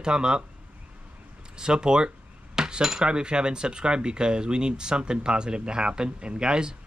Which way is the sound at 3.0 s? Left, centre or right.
Right.